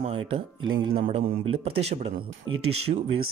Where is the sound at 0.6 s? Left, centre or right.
Right.